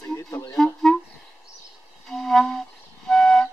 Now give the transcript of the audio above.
Seguidita la Diana.